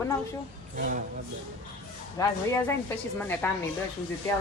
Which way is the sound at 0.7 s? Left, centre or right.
Right.